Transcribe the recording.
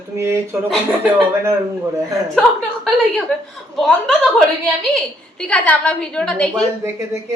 তুমি এই ছোট করলে যে হবে না এরকম করে, হ্যাঁ। ছোট করলে কি হবে? বন্ধ তো করিনি আমি। ঠিক আছে, আমরা ভিডিওটা দেখি। মোবাইল দেখে দেখে।